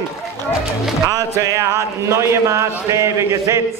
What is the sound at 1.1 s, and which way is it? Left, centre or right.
Speech, right.